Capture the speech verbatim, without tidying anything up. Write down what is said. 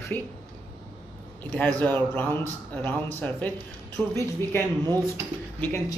It has a round, a round surface through which we can move, we can